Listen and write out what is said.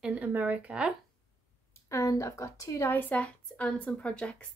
in America. And I've got two die sets and some projects.